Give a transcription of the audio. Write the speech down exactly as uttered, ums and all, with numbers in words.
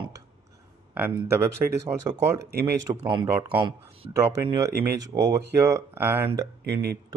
And the website is also called image to prompt dot com. Drop in your image over here and you need to